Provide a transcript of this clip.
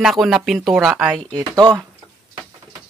Ako na pintura ay ito.